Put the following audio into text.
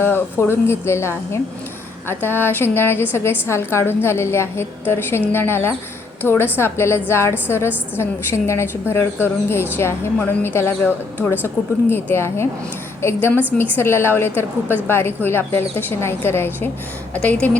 फोडून घेतलेलं आहे. आता शेंगदाण्याचे सगळे साल काढून झालेले आहेत. तर शेंगदाण्याला थोडंसं आपल्याला जाडसरच शेंगदाण्याची भरड करून घ्यायची आहे, म्हणून मी त्याला थोडंसं कुटून घेते आहे. एकदमच मिक्सरला लावले तर खूपच बारीक होईल, आपल्याला तसे नाही करायचे. आता इथे मी